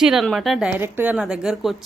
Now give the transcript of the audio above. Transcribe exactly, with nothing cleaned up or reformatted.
అనమాట డైరెక్ట్గా నా దగ్గరకు వచ్చి.